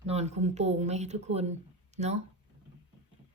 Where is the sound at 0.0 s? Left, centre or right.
Centre.